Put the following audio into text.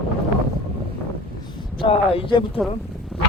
자, 이제부터는.